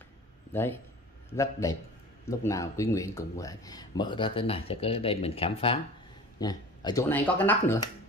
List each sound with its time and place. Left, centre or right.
0.5 s a man's voice: centre